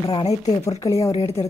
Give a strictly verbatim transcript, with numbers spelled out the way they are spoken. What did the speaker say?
அனைத்து பொருட்களையும் அவர் எடுத்து.